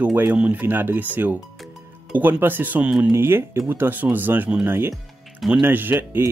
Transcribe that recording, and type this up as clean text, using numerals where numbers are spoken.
Ou wè yon moun vin adrese w, ou konn panse son moun li ye, epoutan son zanj moun nan ye. Moun nan.